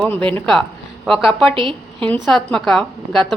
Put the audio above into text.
వెనుక ఒకప్పటి హింసాత్మక గతం.